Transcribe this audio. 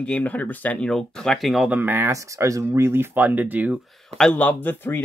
Game to 100%, you know, collecting all the masks is really fun to do. I love the 3.